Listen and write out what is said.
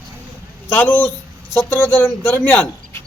ચાલુ સત્ર દરમિયાન.